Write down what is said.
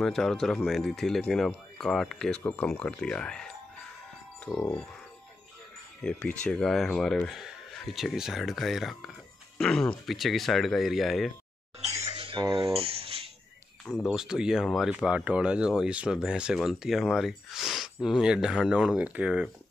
में चारों तरफ मेहंदी थी, लेकिन अब काट के इसको कम कर दिया है। तो ये पीछे का है, हमारे पीछे की साइड का एरिया, पीछे की साइड का एरिया है। और दोस्तों ये हमारी पाटौड़ है जो इसमें भैंसें बनती है हमारी। ये ढांडौड़ के।